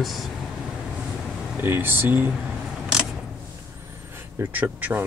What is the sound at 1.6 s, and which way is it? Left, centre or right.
Speech, right.